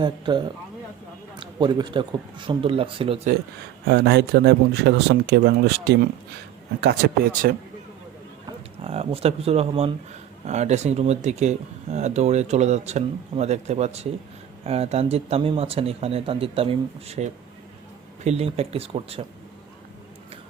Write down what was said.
একটা পরিবেশটা খুব সুন্দর লাগছিল যে নাহিদ রানা এবং রিশাদ হোসেনকে বাংলাদেশ টিম কাছে পেয়েছে। মুস্তাফিজুর রহমান ড্রেসিং রুমের দিকে দৌড়ে চলে যাচ্ছেন, আমরা দেখতে পাচ্ছি। তানজিদ তামিম আছেন এখানে। তানজিদ তামিম সে ফিল্ডিং প্র্যাকটিস করছে।